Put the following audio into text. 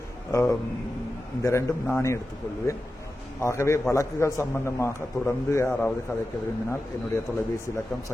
இந்த ரெண்டும் நானே எடுத்துக்கொள்வேன். ஆகவே வழக்குகள் சம்பந்தமாக தொடர்ந்து யாராவது கதைக்க விரும்பினால் என்னுடைய தொலைபேசி இலக்கம்.